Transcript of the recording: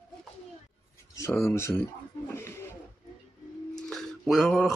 サラダ結び。お、柔らか。